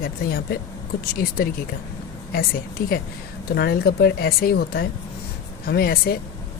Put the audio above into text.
करते हैं यहाँ पे कुछ इस तरीके का ऐसे, ठीक है। तो नारियल का पेड़ ऐसे ही होता है, हमें ऐसे।